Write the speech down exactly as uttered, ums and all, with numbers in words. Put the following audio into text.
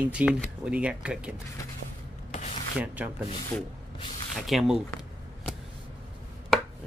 What do you got cooking? I can't jump in the pool. I can't move.